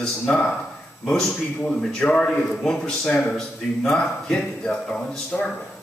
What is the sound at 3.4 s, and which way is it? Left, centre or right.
Speech, centre.